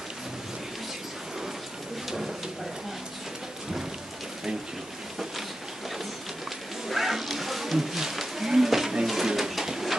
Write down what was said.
Thank you. Thank you.